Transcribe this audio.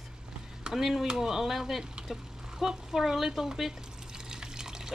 And then we will allow that to cook for a little bit.